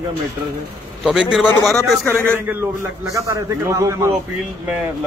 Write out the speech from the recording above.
का मैटर है। तो अब एक दिन बाद दोबारा पेश करेंगे। लोग लगातार ऐसे लोगों को अपील मैं।